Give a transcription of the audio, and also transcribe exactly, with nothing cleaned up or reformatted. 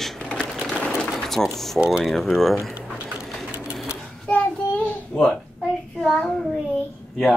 It's all falling everywhere. Daddy. What? A strawberry. Yeah.